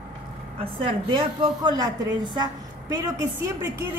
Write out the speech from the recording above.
Hacer de a poco la trenza, pero que siempre quede.